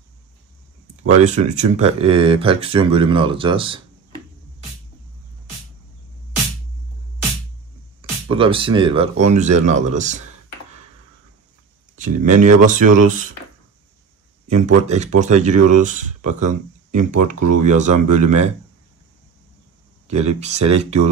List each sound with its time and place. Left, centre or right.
1.1 s speech: centre
8.3 s speech: centre
12.0 s speech: right
14.5 s speech: centre
17.4 s speech: right
17.6 s speech: centre
20.1 s speech: centre